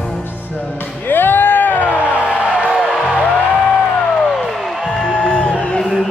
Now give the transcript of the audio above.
Yeah!